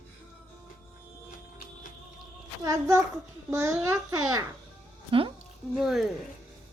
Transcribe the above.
나도 물 주세요. 응? 물.